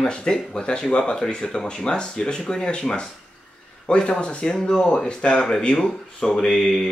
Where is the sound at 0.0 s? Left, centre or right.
Centre.